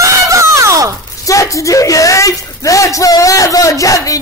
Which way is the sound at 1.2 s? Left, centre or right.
Left.